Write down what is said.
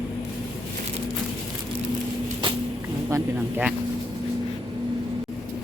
เอาก่อนพี่น้องจ้า